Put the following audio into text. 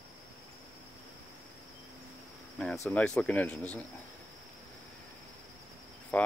Man, it's a nice looking engine, isn't it?